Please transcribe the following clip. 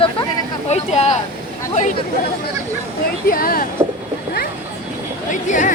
ಹೋಯ್ತ್ಯಾ? ಹೋಯ್ತ್ಯಾ? ಹೋಯ್ತ್ಯಾ?